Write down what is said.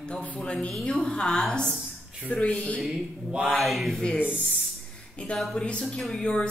Então, fulaninho has three wives. Então, é por isso que o.